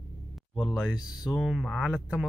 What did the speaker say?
والله السوم على التمر.